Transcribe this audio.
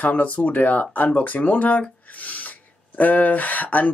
Kam dazu der Unboxing Montag. An